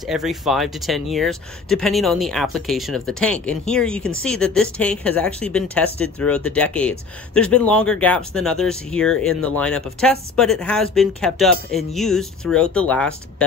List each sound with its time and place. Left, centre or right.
0.0 s a woman's voice: centre